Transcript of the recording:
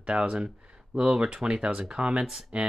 A little over 20,000 comments.